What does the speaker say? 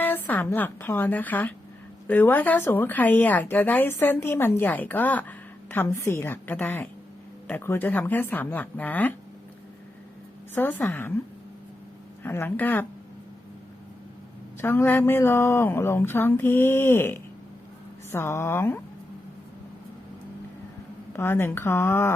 3 หลักพอนะคะ หรือว่าถ้าสมมติใครอยากจะได้เส้นที่มันใหญ่ก็ทำ4หลักก็ได้ แต่ครูจะทำแค่3หลักนะ โซ่3หันหลังกลับ ช่องแรกไม่ลง ลงช่องที่2พอ1คอ